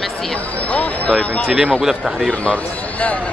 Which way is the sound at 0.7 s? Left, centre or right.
Left.